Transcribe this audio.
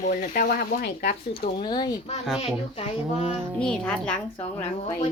บนแต่ว่าบ่ให้กลับซื้อตรงเลย บ้านแม่อยู่ไกลบ่ นี่ทัดหลังสองหลังไป